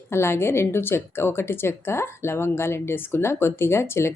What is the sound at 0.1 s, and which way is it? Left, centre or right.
Speech, left.